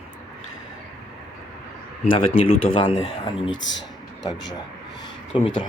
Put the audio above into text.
Nawet nie lutowany ani nic. Także tu mi trochę.